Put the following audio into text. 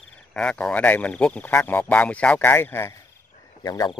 Còn ở đây mình quất phát một 36 cái ha. Vòng vòng.